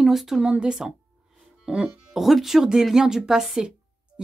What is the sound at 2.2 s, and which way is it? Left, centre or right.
Speech, centre.